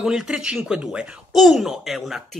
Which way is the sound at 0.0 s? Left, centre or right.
Centre.